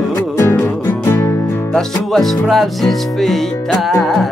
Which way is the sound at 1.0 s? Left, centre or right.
Left.